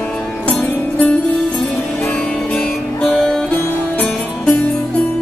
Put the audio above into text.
(no speech)